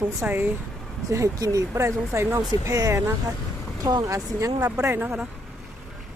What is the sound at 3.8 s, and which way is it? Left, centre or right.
Speech, right.